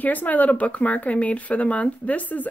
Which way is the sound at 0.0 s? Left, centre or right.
Left.